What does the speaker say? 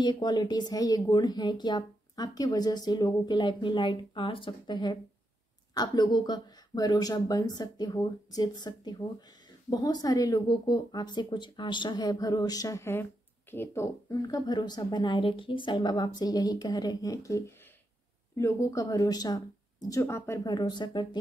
ये क्वालिटीज़ है, ये गुण है कि आपके वजह से लोगों के लाइफ में लाइट आ सकता है, आप लोगों का भरोसा बन सकते हो, जीत सकते हो। बहुत सारे लोगों को आपसे कुछ आशा है, भरोसा है कि तो उनका भरोसा बनाए रखिए। साईं बाबा आपसे यही कह रहे हैं कि लोगों का भरोसा, जो आप पर भरोसा करते।